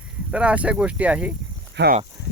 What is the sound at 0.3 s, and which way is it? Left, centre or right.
Speech, right.